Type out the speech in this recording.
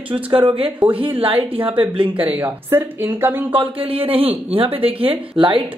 Choose करोगे वही light यहाँ पे ब्लिंक करेगा, सिर्फ इनकमिंग कॉल के लिए नहीं। यहाँ पे देखिए लाइट।